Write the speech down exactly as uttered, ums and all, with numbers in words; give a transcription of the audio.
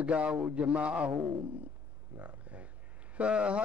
وجماعة و... نعم. فهذا.